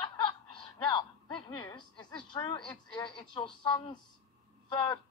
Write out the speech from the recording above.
Now, big news. Is this true? It's your son's third.